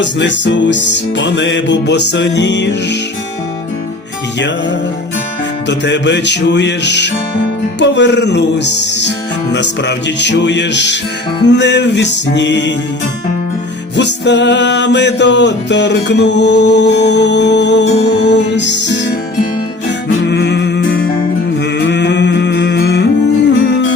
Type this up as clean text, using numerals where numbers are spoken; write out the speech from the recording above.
Рознесусь по небу босоніж. Я до тебе, чуєш, повернусь, насправді чуєш, не вві сні, вустами доторкнусь.